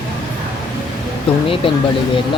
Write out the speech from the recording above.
ตรงนี้เป็นบริเวณ